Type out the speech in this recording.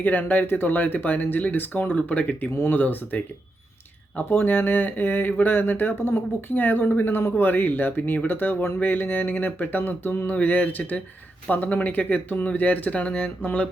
എനിക്ക് 2915 ഡിസ്കൗണ്ട് ഉൾപ്പെടെ കിട്ടി 3 ദിവസത്തേക്ക്. അപ്പോൾ ഞാൻ ഇവിടെ നിന്നിട്ട് അപ്പോൾ നമുക്ക് ബുക്കിംഗ് ആയതുകൊണ്ട് പിന്നെ നമുക്ക് വറിയില്ല. പിന്നെ ഇവിടുത്തെ വൺ വേയിൽ ഞാനിങ്ങനെ പെട്ടെന്ന് എത്തും എന്ന് വിചാരിച്ചിട്ട് 12 മണിക്കൊക്കെ എത്തും എന്ന് വിചാരിച്ചിട്ടാണ് നമ്മൾ.